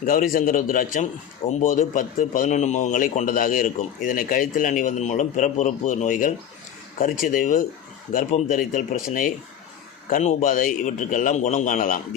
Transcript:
கௌரி சங்கர் ருத்ராட்சம் 9, 10, 11 முகங்களை கொண்டதாக இருக்கும். இதனை கழுத்தில் அணிவதன் மூலம் பிறப்புறுப்பு நோய்கள், கருச்சிதைவு, கர்ப்பம் தரித்தல் பிரச்சனை, கண் உபாதை இவற்றுக்கெல்லாம் குணம் காணலாம்.